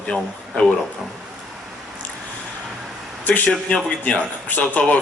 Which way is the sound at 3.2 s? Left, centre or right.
Left.